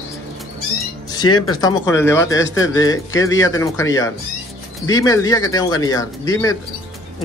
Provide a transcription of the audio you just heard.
Siempre estamos con el debate este de qué día tenemos que anillar. Dime el día que tengo que anillar. Dime.